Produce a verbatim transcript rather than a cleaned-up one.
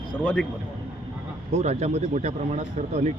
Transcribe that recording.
सर्वाधिक मतदान. हो, राज्यामध्ये मोठ्या प्रमाणात खरं तर अनेक.